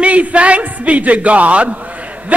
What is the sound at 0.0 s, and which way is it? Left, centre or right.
A man's voice, right.